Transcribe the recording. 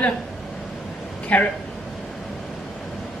Carrot.